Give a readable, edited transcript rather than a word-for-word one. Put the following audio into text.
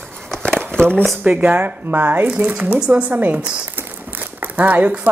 Vamos pegar mais, gente, muitos lançamentos. Ah, eu que falei.